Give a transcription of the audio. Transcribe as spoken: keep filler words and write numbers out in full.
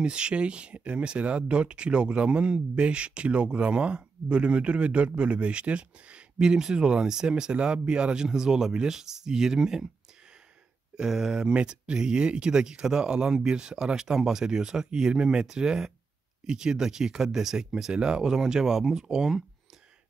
Şey mesela dört kilogramın beş kilograma bölümüdür ve dört bölü beştir. Birimsiz olan ise mesela bir aracın hızı olabilir. yirmi metreyi iki dakikada alan bir araçtan bahsediyorsak yirmi metre iki dakika desek mesela, o zaman cevabımız on.